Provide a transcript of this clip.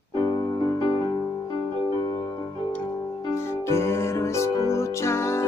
Quiero escuchar.